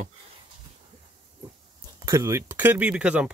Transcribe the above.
Could be because I'm